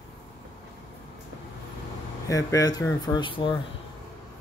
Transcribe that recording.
Half bathroom, first floor.